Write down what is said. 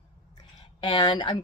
And I'm